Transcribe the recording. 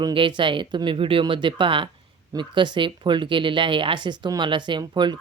घ्यायचं आहे. तुम्ही व्हिडिओमध्ये पहा मी कसे फोल्ड केलेले आहे, असेच तुम्हाला सेम फोल्ड.